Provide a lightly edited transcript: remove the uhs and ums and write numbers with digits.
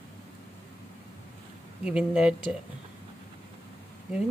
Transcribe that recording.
Given that.